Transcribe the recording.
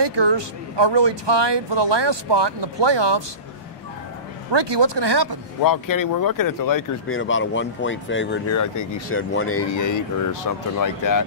Lakers are really tied for the last spot in the playoffs. Ricky, what's going to happen? Well, Kenny, we're looking at the Lakers being about a 1-point favorite here. I think he said 188 or something like that.